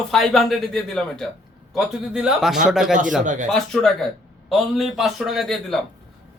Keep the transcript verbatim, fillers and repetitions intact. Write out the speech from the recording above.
Five হান্ড্রেডে দিয়ে দিলাম। এটা কত দিয়ে দিলাম? পাঁচশো টাকা দিলাম। টাকায়। পাঁচশো টাকায়, অনলি পাঁচশো টাকায় দিয়ে দিলাম।